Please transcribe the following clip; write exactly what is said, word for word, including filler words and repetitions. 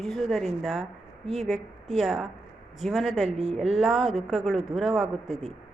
ಪೂಜಿಸುವುದರಿಂದ ಈ ವ್ಯಕ್ತಿಯ ಜೀವನದಲ್ಲಿ ಎಲ್ಲ ದುಃಖಗಳು ದೂರವಾಗುತ್ತದೆ.